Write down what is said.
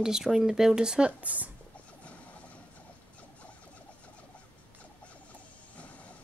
Destroying the builders' huts.